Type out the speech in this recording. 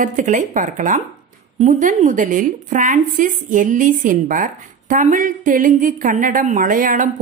கருத்துக்களை பார்க்கலாம். முதன் முதலில் பிரான்சிஸ் எல்லிஸ் என்பார் தமிழ், தெலுங்கு, கன்னடம், மலையாளம்.